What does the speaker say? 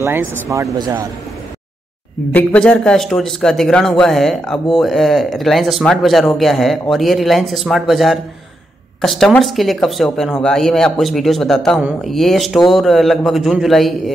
Reliance smart बाजार। Big बाजार का स्टोर जिसका अधिग्रहण हुआ है, अब वो रिलायंस स्मार्ट बाजार हो गया है। और ये रिलायंस स्मार्ट बाजार कस्टमर्स के लिए कब से ओपन होगा, ये मैं आपको इस वीडियो से बताता हूँ। ये स्टोर लगभग जून जुलाई